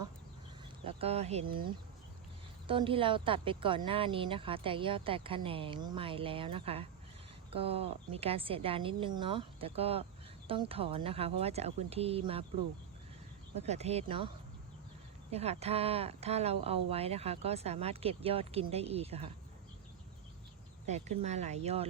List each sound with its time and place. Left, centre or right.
0.9 s speech: centre
13.6 s speech: centre
15.3 s speech: centre
20.8 s speech: right